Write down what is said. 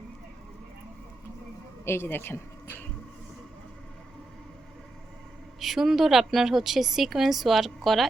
এই যে দেখেন, সুন্দর আপনার হচ্ছে সিকোয়েন্স ওয়ার্ক করা।